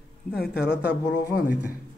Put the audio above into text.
Da, uite, arată bolovan, uite.